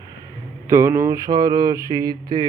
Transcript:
তনু সরসীতে।